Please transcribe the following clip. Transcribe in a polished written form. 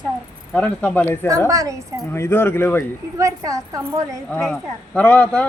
Current స్తంభాలు వేసారా? స్తంభాలు వేసారు. ఇదివరకు లేవు అయ్యి. ఇదివరకు ఆ స్తంభాలు ఇప్పుడు వేసారు. తర్వాత.